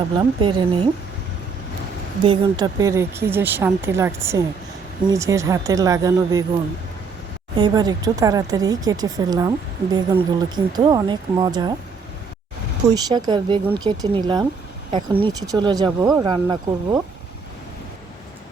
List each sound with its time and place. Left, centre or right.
0.2 s speech: centre
2.2 s speech: centre
7.5 s speech: centre
12.9 s speech: centre